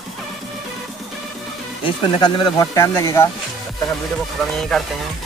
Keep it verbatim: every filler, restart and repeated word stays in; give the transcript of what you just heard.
इसको निकलने में तो बहुत टाइम लगेगा, तब तक हम वीडियो को ख़त्म यहीं करते हैं।